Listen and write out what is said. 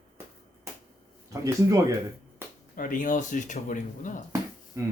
전개 신중하게 해야 돼. 아, 링 아웃 시켜버리는구나.